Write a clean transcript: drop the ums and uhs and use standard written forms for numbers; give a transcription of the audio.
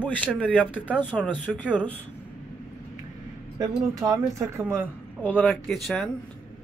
Bu işlemleri yaptıktan sonra söküyoruz. Ve bunun tamir takımı olarak geçen